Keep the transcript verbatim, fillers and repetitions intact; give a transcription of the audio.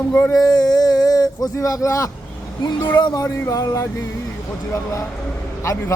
করে কচি পাগলা কুন্দুরা মারিবার লাগি কচি পাগলা আমি।